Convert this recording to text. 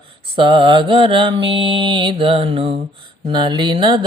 సాగరమీదను Nalina.